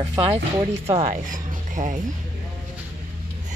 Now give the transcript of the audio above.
$5.45. Okay.